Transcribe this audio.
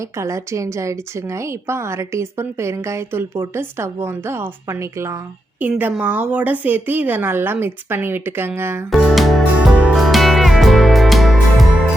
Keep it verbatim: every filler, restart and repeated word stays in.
Colour change ஆயிடுச்சுங்க. இப்போ அரை டீஸ்பூன் பெருங்காயத்தூள் போட்டு ஸ்டவ் வந்து ஆஃப் பண்ணிக்கலாம். இந்த மாவோட சேர்த்து இதை நல்லா மிக்ஸ் பண்ணி விட்டுக்கோங்க.